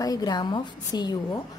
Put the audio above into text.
gram of CuO.